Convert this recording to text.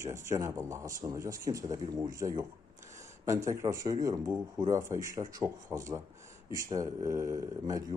Cenab-ı Allah'a sığınacağız. Kimsede bir mucize yok. Ben tekrar söylüyorum, bu hurafe işler çok fazla. İşte medyum.